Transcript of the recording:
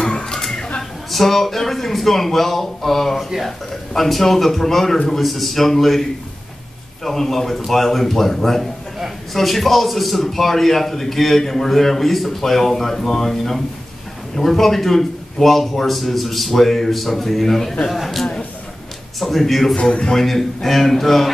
So everything was going well until the promoter, who was this young lady, fell in love with the violin player, right? So she follows us to the party after the gig, and we're there. We used to play all night long, you know. And we're probably doing Wild Horses or Sway or something, you know. Something beautiful and poignant. And